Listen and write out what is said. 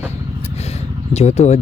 જોતો.